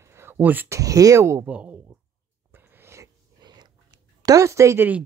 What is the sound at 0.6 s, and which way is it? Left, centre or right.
Speech, right.